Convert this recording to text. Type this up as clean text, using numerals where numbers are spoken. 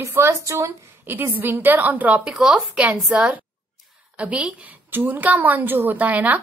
1 June, it is winter on Tropic of Cancer. अभी जून का month जो होता है ना,